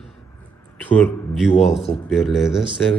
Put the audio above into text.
Tórt diywal qılıp beriledi sizlerge.